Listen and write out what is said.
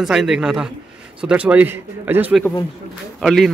Sign देखना था। So that's why I just wake up early.